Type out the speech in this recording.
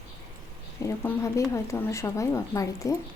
এরকমভাবেই হয়তো আমরা সবাই বাড়িতে।